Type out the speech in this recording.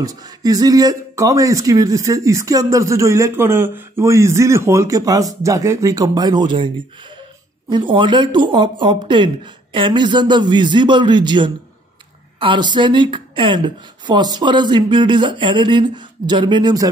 इसीलिए कम है इसकी विड्थ, इससे इसके अंदर से जो इलेक्ट्रॉन है वो इजीली होल के पास जाके रिकम्बाइन हो जाएंगे। In order to obtain emission the visible region, arsenic and phosphorus impurities are added in germanium.